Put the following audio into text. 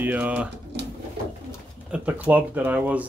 At the club that I was